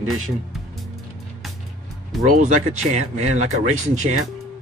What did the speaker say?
Condition. Rolls like a champ, man, like a racing champ.